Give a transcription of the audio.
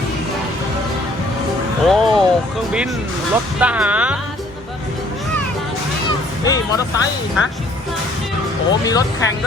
โอ้ เครื่องบิน รถทหาร นี่มอเตอร์ไซค์ฮะ โอ้ มีรถแข่งด้วย